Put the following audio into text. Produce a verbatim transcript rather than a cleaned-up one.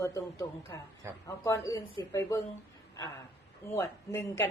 ตรงๆค่ะ ครับ เอาก่อนอื่นสิไปเบิ่งอ่างวดหนึ่งกัน